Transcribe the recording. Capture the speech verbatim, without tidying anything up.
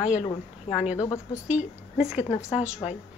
معايا لون، يعني يا دوبك بصي مسكت نفسها شوية.